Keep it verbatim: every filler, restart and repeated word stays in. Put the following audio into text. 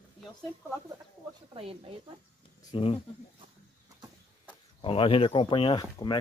E eu sempre coloco a coxa pra ele, mas ele não é. Sim. Vamos lá, gente, acompanhar como é.